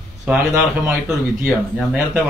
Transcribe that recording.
സ്വാഗതാർഹമായിട്ടൊരു വിധിയാണ്. ഞാൻ നേരത്തെ